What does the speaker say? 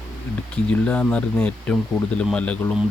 ഇടുക്കി ജില്ല എന്ന് പറയുന്നത് ഏറ്റവും കൂടുതൽ മലകളും.